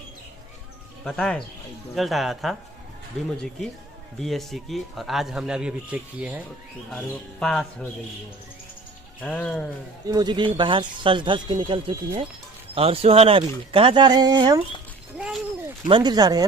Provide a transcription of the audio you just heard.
पता है रिजल्ट आया था बीमू जी की बीएससी की, और आज हमने अभी अभी चेक किए हैं और वो पास हो गई है। हाँ, बीमू जी भी बाहर सज धज के निकल चुकी है और सुहाना भी। कहाँ जा रहे हैं हम? मंदिर जा रहे हैं।